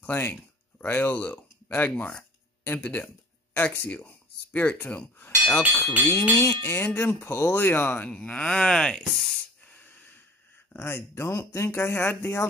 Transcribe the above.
Klang, Riolu, Magmar, Impidimp, Axew, Spiritomb, Alcremie, and Empoleon. Nice. I don't think I had the